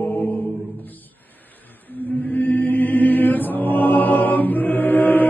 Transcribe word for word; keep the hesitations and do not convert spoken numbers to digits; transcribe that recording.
Vitam.